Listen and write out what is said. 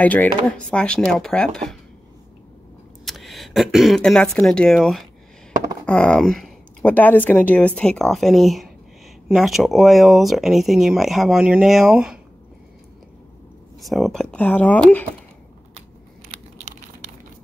Hydrator slash nail prep. And that's going to do, what that is going to do is take off any natural oils or anything you might have on your nail. So we'll put that on.